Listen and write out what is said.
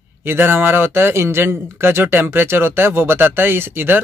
इधर हमारा होता है इंजन का जो टेम्परेचर होता है वो बताता है इधर।